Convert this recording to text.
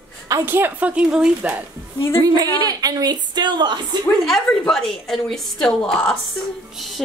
I can't fucking believe that. Neither we made it and we still lost. With everybody, and we still lost.